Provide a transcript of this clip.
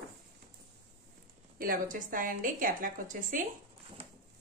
ఇలాగ వచ్చేస్తాయండి. క్యాట్లాగ్ వచ్చేసి.